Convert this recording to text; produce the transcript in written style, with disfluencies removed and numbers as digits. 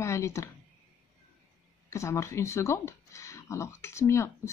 لتر كتعمر في une seconde. Alors 300.